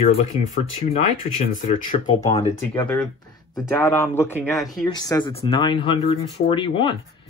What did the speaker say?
You're looking for two nitrogens that are triple bonded together. The data I'm looking at here says it's 941.